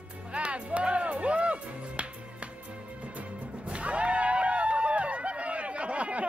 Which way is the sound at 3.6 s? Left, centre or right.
Right.